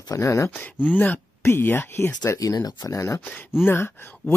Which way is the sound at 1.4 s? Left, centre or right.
Left.